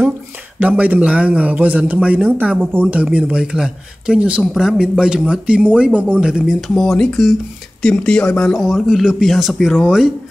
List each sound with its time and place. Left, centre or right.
0.6 s a man's voice: right
2.6 s speech: right
2.9 s a man's voice: right
6.2 s speech: centre
6.7 s speech: centre
7.9 s speech: centre
8.5 s speech: centre